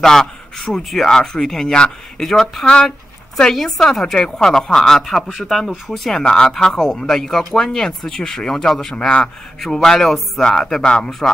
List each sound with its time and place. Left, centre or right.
0.0 s a man's voice: centre
10.4 s speech: centre